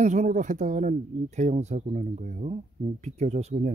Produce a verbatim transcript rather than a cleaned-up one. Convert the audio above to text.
손으로 하다가는 대형 사고 나는 거예요. 음, 비껴져서 그냥.